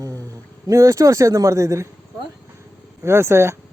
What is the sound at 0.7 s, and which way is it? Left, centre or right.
Speech, right.